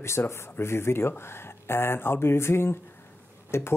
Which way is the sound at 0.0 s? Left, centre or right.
Left.